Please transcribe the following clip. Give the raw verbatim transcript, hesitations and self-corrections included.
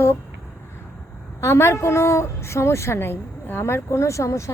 হোক, আমার কোনো সমস্যা নাই, আমার কোনো সমস্যা।